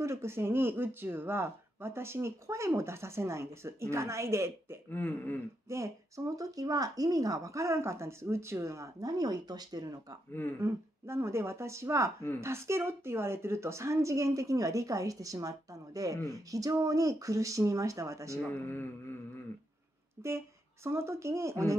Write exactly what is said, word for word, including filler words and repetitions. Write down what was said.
るくせに宇宙は私に声も出させないんです。行かないでって。うんうん、で、その時は意味がわからなかったんです。宇宙が何を意図してるのか。うんうん、なので私は助けろって言われてると三次元的には理解してしまったので、うん、非常に苦しみました、私は。うんうんうんうん、で、その時にお願